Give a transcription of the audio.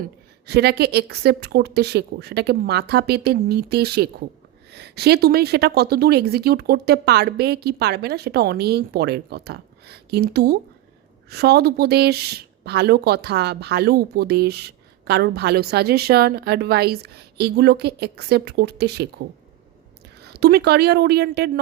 সেটাকে একসেপ্ট করতে শেখো, সেটাকে মাথা পেতে নিতে শেখো। সে তুমি সেটা কতদূর এক্সিকিউট করতে পারবে কি পারবে না সেটা অনেক পরের কথা, কিন্তু সৎ উপদেশ, ভালো কথা, ভালো উপদেশ, কারোর ভালো সাজেশন, অ্যাডভাইস, এগুলোকে অ্যাকসেপ্ট করতে শেখো। তুমি ক্যারিয়ার ওরিয়েন্টেড।